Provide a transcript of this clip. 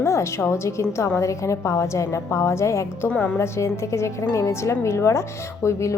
না সহজে কিন্তু আমাদের এখানে পাওয়া যায় না, পাওয়া যায় একদম আমরা ট্রেন থেকে যেখানে নেমেছিলাম বিলবাড়া, ওই।